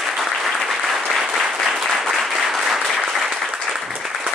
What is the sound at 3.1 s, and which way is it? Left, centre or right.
Applause, centre.